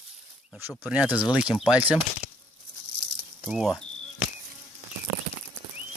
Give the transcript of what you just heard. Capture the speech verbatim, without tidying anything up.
Якщо порівняти з великим пальцем, то во.